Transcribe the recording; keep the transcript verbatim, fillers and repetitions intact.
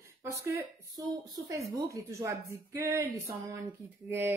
Paske sou, sou Facebook, li toujou ap di ke li son moun ki trè.